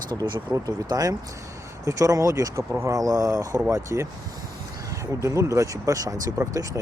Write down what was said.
Дуже круто, вітаємо. І вчора молодіжка програла Хорватії 1-0, до речі, без шансів практично.